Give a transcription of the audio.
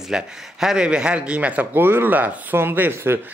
Hər evi hər qiymətə qoyurlar, sonda ev.